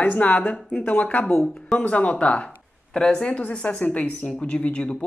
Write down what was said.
Mais nada, então acabou. Vamos anotar. 365 dividido por